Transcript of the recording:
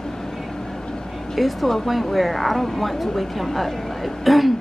It's to a point where I don't want to wake him up. Like,